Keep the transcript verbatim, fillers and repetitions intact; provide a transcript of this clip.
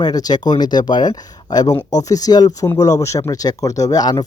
এটা চেক করে নিতে পারেন এবং অফিসিয়াল ফোনগুলো অবশ্যই আপনার চেক করতে হবে। আন।